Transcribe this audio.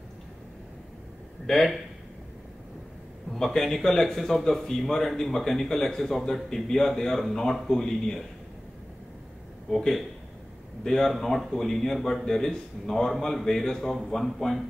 That mechanical axis of the femur and the mechanical axis of the tibia, they are not collinear. Okay, they are not collinear, but there is normal varus of 1.